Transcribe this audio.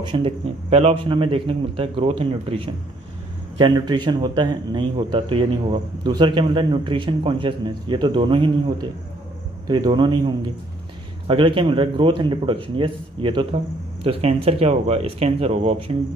Option देखते हैं। पहला ऑप्शन हमें देखने को मिलता है growth and nutrition. क्या न्यूट्रिशन होता है? नहीं होता, तो ये नहीं होगा। दूसरा क्या मिल रहा है? न्यूट्रिशन कॉन्शियसनेस, ये तो दोनों ही नहीं होते, तो ये दोनों नहीं होंगे। अगला क्या मिल रहा है? Growth and reproduction, yes ये तो था, तो इसका आंसर क्या होगा? इसका आंसर होगा ऑप्शन।